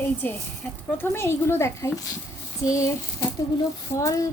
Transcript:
এই যে প্রথমে এইগুলো দেখাই, যে এতগুলো ফল।